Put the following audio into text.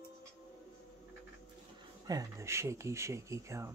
And the shaky, shaky cam.